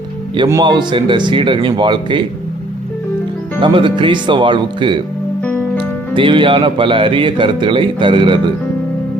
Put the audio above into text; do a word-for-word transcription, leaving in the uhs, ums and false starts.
எம்மாவுஸ் என்ற சீடர்களின் வாழ்க்கை நமது கிறிஸ்தவ வாழ்வுக்கு தேவையான பல அரிய கருத்துக்களை தருகிறது.